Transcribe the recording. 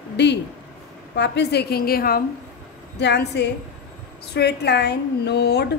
D. वापस देखेंगे हम ध्यान से, straight line, node.